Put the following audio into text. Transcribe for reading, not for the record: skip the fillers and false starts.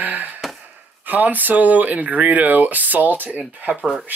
Han Solo and Greedo salt and pepper